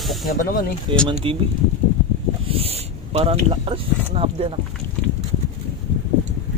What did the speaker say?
Pok niya ba naman eh? Kaya Man TV. Parang lakas. Nahapdi anak.